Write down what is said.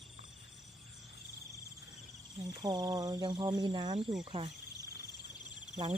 ยังพอมีน้ำอยู่ค่ะ หลัง